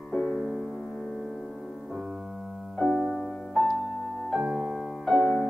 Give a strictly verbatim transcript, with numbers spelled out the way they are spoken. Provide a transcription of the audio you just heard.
(no speech)